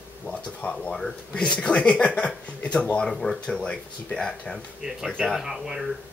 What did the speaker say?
Lots of hot water, basically. It's a lot of work to like keep it at temp. Yeah, keep like that. Hot water.